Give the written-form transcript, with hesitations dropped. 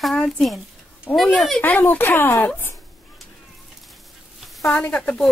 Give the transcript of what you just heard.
Cards in. All your animal cards. Finally got the book.